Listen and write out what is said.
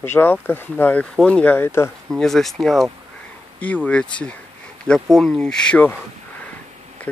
Жалко, на iPhone я это не заснял. Ивы эти, я помню еще,